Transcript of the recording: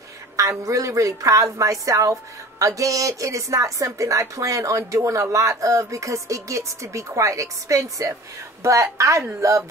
I'm really, really proud of myself. Again, it is not something I plan on doing a lot of because it gets to be quite expensive. But I love